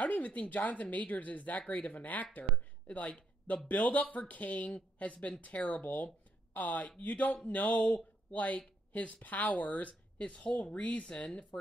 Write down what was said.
I don't even think Jonathan Majors is that great of an actor. Like, the build-up for Kang has been terrible. You don't know, like, his powers, his whole reason for